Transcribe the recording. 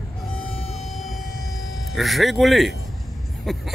Жигули.